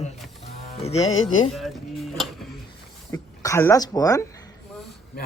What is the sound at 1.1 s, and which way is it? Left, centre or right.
Speech, left.